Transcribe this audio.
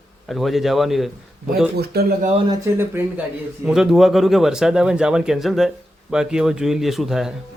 આજ હોજે જવાનું હોય. હું તો પોસ્ટર લગાવવાના છે એટલે પ્રિન્ટ કાઢીએ છીએ. હું તો દુઆ કરું કે વરસાદ આવે ને જવાનું કેન્સલ થાય. બાકી હવે જોઈ લઈએ શું થાય.